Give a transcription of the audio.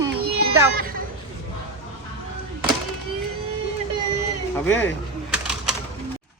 দাও। হবে।